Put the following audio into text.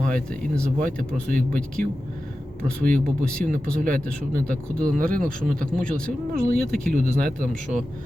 І не забувайте про своїх батьків, про своїх бабусів, не дозволяйте, щоб вони так ходили на ринок, щоб вони так мучилися. Можливо, є такі люди, знаєте, там, що.